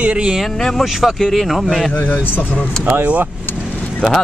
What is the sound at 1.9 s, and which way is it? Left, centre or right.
Speech, left.